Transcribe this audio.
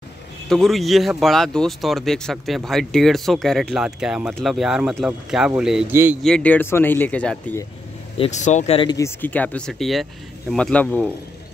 तो गुरु ये है बड़ा दोस्त और देख सकते हैं भाई 150 कैरेट लाद के आया। मतलब यार मतलब क्या बोले, ये 150 नहीं लेके जाती है, 100 कैरेट की इसकी कैपेसिटी है मतलब।